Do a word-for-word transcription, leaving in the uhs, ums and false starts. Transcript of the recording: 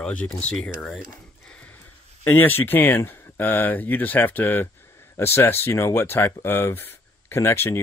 As you can see here, right? And yes, you can. Uh, you just have to assess, you know, what type of connection you